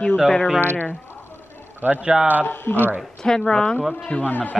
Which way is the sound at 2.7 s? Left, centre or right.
Left.